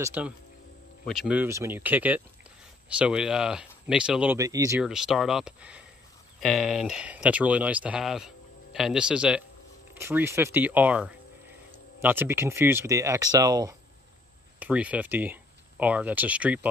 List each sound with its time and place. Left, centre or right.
0.0 s speech: centre
4.8 s speech: centre